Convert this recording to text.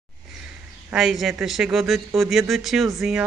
Aí, gente, chegou o dia do tiozinho, ó.